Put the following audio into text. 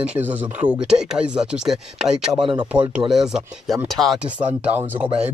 Nentliziyo zobuhlungu. Ithe iKaizer Chiefs ke xa ixabana noPaul Doleza yamthatha iSundowns ngoba.